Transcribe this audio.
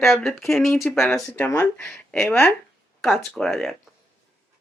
Tablet খেয়ে নিয়েছি paracetamol, এবার কাজ করা যাক।